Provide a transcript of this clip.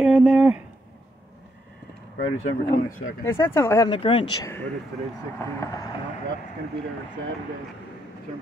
Here and there. Friday, December 22nd. They said something about having the Grinch. What is today, 16th? No, yep, it's going to be there Saturday, December.